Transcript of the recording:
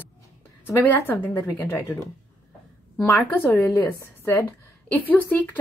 So maybe that's something that we can try to do. Marcus Aurelius said, if you seek